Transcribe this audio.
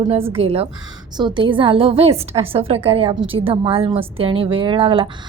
गेलं. सो ते झालं वेस्ट. अशा प्रकारे आमची धमाल मस्ती आणि वेळ लागला.